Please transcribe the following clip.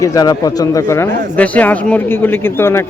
যারা পছন্দ করেন দেশি হাঁস মুরগিগুলি কিন্তু অনেক।